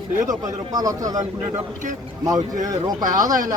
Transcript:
ఏదో 10 రూపాయలు వస్తుంది అనుకునేటప్పటికి మాకు రూపాయి ఆదాయం.